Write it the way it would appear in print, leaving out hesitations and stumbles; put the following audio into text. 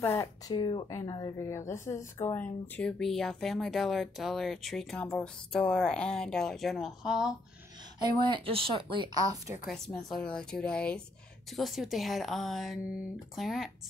Back to another video. This is going to be a Family Dollar, Dollar Tree combo store and Dollar General haul. I went just shortly after Christmas, literally 2 days, to go see what they had on clearance.